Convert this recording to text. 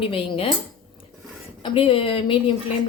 வைங்க. அப்படியே மீடியம் ஃப்ளேமில்.